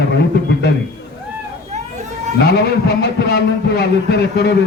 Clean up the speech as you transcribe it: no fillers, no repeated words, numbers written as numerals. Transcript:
రైతు బిడ్డని 40 సంవత్సరాల నుంచి వాళ్ళిద్దరు ఎక్కడో.